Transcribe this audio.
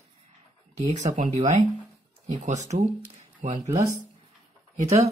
Dx upon dy equals to one plus इथं.